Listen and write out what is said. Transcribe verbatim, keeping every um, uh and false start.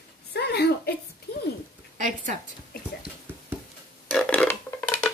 So now it's pink. Except. Except.